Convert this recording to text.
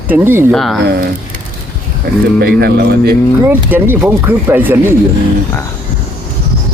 จันนี่อยู่ เออ ขึ้นไปซั่นแล้วว่าติ คือจันนี่ผมคือไปจันนี่อยู่